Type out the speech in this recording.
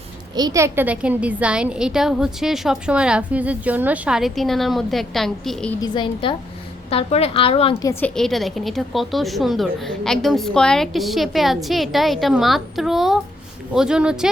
এইটা একটা দেখেন ডিজাইন, এটা হচ্ছে সবসময় রাফিউজের জন্য 3.5 আনার মধ্যে একটা আংটি এই ডিজাইনটা। তারপরে আরও আংটি আছে, এটা দেখেন, এটা কত সুন্দর, একদম স্কোয়ার একটা শেপে আছে। এটা মাত্র ওজন হচ্ছে।